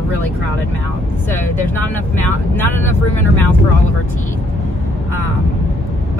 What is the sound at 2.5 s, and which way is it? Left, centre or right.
Speech, centre.